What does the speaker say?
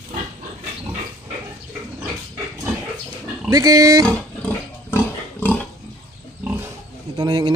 Diki! Ito na yung ina.